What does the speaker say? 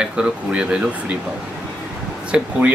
करो, कुरियर भेजो, फ्री पाओ। सिर्फ कुरियर।